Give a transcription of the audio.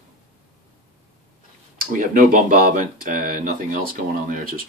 We have no bombardment, nothing else going on there, just